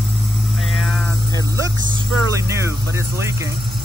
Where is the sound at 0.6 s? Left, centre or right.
Centre.